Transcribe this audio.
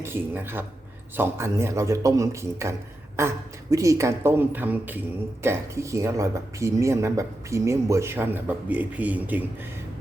ขิงนะครับสองอันเนี่ยเราจะต้มน้ำขิงกันอ่ะวิธีการต้มทำขิงแกะที่ขิงอร่อยแบบพรีเมียมนะแบบ premium version นะแบบ VIP จริงๆ